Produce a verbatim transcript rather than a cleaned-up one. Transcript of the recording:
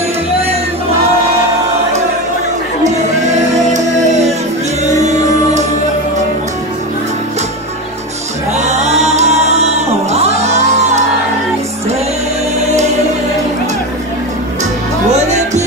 In love with you. Shall I stay? Would it be?